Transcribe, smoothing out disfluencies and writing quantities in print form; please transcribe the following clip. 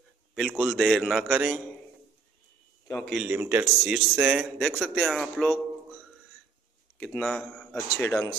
बिल्कुल देर ना करें क्योंकि लिमिटेड सीट्स हैं। देख सकते हैं आप लोग कितना अच्छे ढंग।